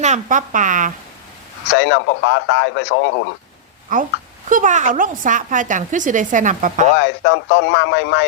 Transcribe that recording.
น้ำประปา ใส่น้ำประปาตายไปสองรุ่น เอาคือว่าเอาลงสระพระอาจารย์คือสิได้ใส่น้ำประปา โอ้ยตอนต้นมาใหม่